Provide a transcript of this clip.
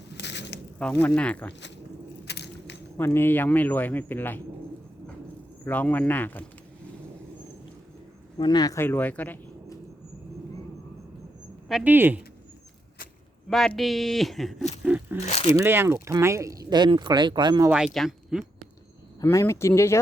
รองวดหน้าก่อน วันนี้ยังไม่รวยไม่เป็นไร รองวดหน้าก่อน งวดหน้าค่อยรวยก็ได้ บัดดี้ บัดดี้ อิ่มหรือยังลูกทำไมเดินกลอยๆมาไวจังหึ ทำไมไม่กินเยอะๆ